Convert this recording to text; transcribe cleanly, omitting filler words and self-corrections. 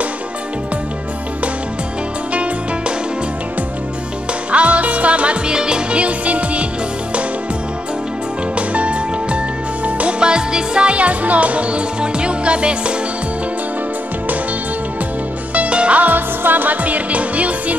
Aos fama pirdi tiu sintidu. Upas di saias nobu kunfundiu kabesa. Aos fama pirdi tiu.